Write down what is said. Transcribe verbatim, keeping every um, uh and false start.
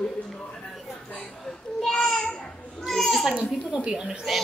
It's like when people don't be understanding.